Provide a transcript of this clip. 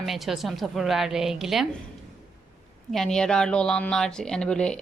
Vermeye çalışacağım Tupperware ile ilgili. Yani yararlı olanlar, yani böyle.